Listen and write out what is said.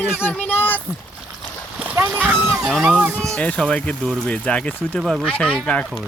এখন এ সবাইকে ধরবে, যাকে ছুঁতে পারবো সে কাক হবে।